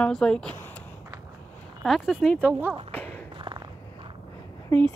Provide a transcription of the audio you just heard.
I was like, Axis needs a walk. You